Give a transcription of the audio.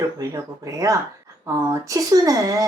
보려고 그래요. 치수는